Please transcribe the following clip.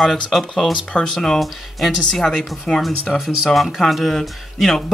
Products up close, personal, and to see how they perform and stuff. And so I'm kind of, you know,